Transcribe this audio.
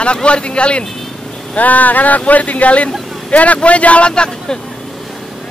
Anak buah ditinggalin. Nah, kan anak buah ditinggalin. Ya anak buahnya jalan tak.